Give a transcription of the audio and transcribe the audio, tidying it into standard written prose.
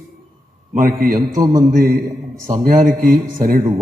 మనకి ఎంతోమంది సమయానికి సరైన.